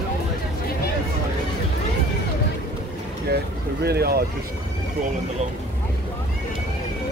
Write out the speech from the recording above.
Yeah, we really are just crawling along.